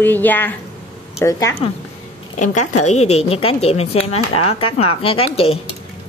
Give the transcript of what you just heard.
Da tự cắt, em cắt thử dây điện cho các anh chị mình xem á. Đó, cắt ngọt nha các anh chị.